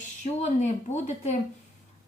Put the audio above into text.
Що не будете.